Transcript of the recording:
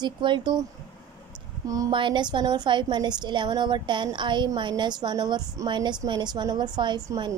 Equal to minus 1 over 5 minus 11 over 10 I minus 1 over minus minus 1 over 5.